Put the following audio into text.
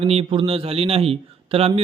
मागणी पूर्ण झाली नाही तर आम्ही.